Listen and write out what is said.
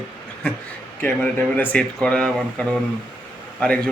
Camera ট্যামেরা set করা, কারণ আরেকজন।